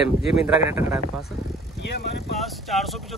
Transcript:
ये महिंद्रा का ट्रैक्टर खड़ा है आपके पास। ये हमारे पास 475।